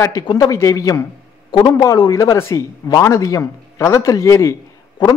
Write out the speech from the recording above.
பிராட்டி குந்தவை தேவியும் கொடும்பாளூர் இளவரசி வானதியும் ரதத்தில் ஏறி.